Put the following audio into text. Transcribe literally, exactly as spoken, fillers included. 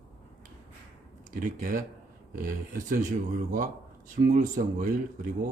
이렇게 essential oil과 식물성 오일 그리고.